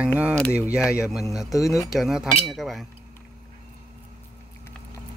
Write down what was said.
Nó đều dai rồi mình tưới nước cho nó thấm nha các bạn.